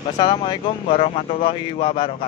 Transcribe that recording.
Wassalamualaikum warahmatullahi wabarakatuh.